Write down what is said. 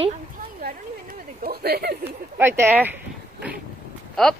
I'm telling you, I don't even know where the goal is. Right there. Up.